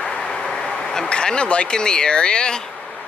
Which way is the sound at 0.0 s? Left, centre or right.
Centre.